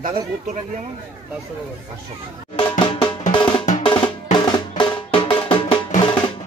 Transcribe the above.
দাদা গোত্রটা কি আমার? কাশ্যপ।